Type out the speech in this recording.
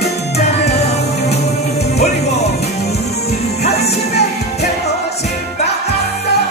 올리고 가슴에 태우지.